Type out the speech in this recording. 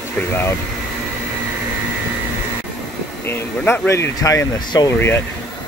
Pretty loud. And we're not ready to tie in the solar yet.